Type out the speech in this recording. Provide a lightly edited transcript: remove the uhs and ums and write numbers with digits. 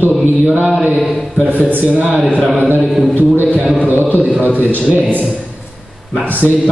Migliorare, perfezionare, tramandare culture che hanno prodotto dei prodotti di eccellenza. Ma se il